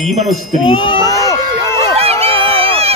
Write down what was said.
2만원씩 드리겠습니다.